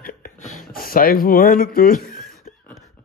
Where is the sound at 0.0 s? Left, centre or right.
Left.